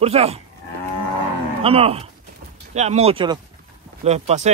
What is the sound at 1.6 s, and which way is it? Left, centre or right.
A man's voice, centre.